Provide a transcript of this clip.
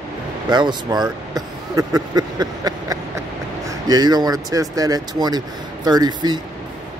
That was smart. Yeah, you don't want to test that at 20, 30 feet.